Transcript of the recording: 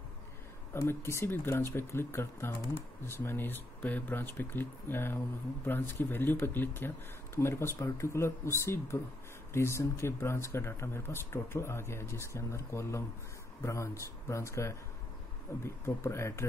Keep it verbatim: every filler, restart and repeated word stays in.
अब मैं किसी भी ब्रांच पे क्लिक करता हूँ, जैसे मैंने इस पे ब्रांच पे क्लिक ब्रांच की वैल्यू पे क्लिक किया तो मेरे पास पर्टिकुलर उसी रीजन के ब्रांच का डाटा मेरे पास टोटल आ गया है, जिसके अंदर column, branch, branch का अभी प्रॉपर एड्रेस।